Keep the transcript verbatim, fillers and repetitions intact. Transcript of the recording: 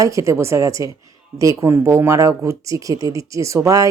খেতে বসে গেছে। দেখুন, বৌমারাও ঘুরছি, খেতে দিচ্ছি সবাই।